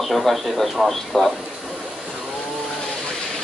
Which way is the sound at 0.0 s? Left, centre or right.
Centre.